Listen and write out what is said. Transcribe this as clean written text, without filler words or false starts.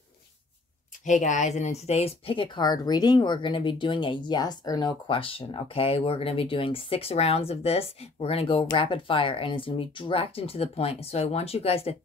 Hey guys, and in today's pick a card reading, we're going to be doing a yes or no question, okay? We're going to be doing 6 rounds of this. We're going to go rapid fire, and it's going to be direct and to the point. So I want you guys to